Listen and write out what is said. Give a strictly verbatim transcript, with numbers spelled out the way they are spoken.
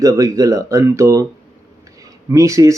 Vigal Anto. Missus.